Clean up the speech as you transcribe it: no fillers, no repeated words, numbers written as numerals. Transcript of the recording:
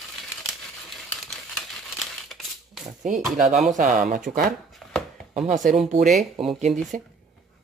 Así, y las vamos a machucar. Vamos a hacer un puré, como quien dice.